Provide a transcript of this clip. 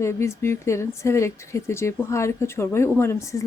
Biz büyüklerin severek tüketeceği bu harika çorbayı umarım sizler